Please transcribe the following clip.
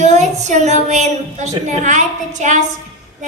Чують цю новину, тож не гайте час.